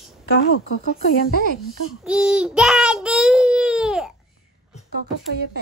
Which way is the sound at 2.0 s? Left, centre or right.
Centre.